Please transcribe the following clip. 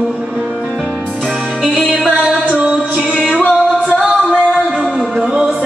今時を止めるのさ。